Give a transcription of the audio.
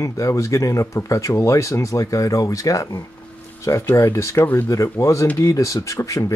That I was getting a perpetual license like I had always gotten. So after I discovered that it was indeed a subscription